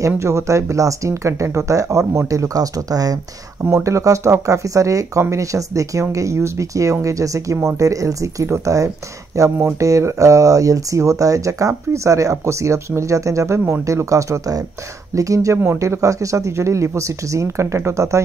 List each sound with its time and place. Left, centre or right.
0.0 s speech: right
3.7 s speech: right